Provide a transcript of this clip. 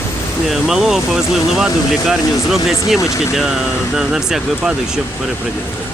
Малого повезли в Леваду, в лікарню, зроблять снімочки на всяк випадок, щоб перепровірити.